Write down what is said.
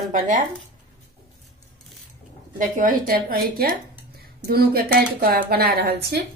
बनायब। देखियौ एहि टाइप एहिके दुनूके काटि कऽ बना रहल छी।